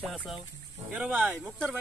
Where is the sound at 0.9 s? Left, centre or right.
Centre.